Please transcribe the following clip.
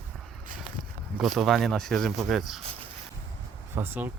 Gotowanie na świeżym powietrzu. Fasolka.